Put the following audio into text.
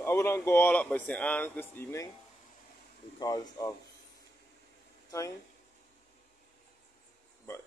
I wouldn't go all up by St. Anne's this evening because of time. But